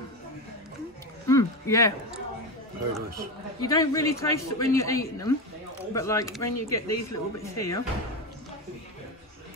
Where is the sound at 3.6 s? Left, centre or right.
Centre.